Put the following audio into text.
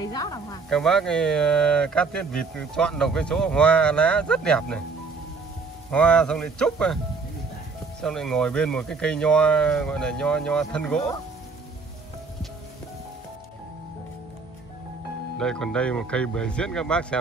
Các bác cắt tiết vịt chọn được cái chỗ hoa lá rất đẹp này. Hoa xong lại trúc này. Xong lại ngồi bên một cái cây nho gọi là nho thân gỗ. Đây còn đây một cây bưởi diễn các bác xem.